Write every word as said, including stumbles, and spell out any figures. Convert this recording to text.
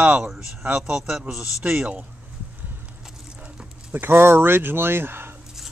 I thought that was a steal. The car originally